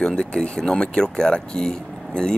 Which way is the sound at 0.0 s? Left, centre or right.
Centre.